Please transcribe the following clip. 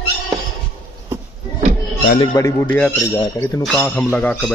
पहले एक बड़ी बूढ़ी यात्रा जाया करी, इतनू कांख हम लगा के।